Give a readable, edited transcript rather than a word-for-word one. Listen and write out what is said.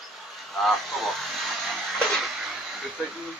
Ja, kom op.